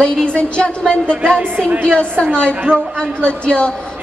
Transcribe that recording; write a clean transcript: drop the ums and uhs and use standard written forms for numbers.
Ladies and gentlemen, the dancing deer Sangai Bro Antler Deer.